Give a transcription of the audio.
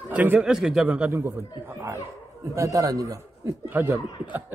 Cenge, est-ce que jaben kadin ko foni? Ay. Tara ɲiga. Ha jabe.